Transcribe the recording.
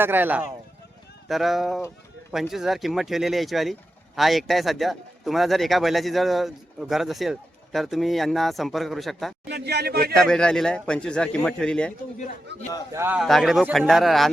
राहिला तर 25,000 किंमत ठेवलेली आहे याचीवाली. हा एकटा आहे सध्या. तुम्हाला जर एका बैलाची जर गरज असेल तर तुम्ही यांना संपर्क करू शकता. एकटा बैल राहिलेला आहे, 25,000 किंमत ठेवलेली आहे. तागडे भाऊ खंडारा राहणार.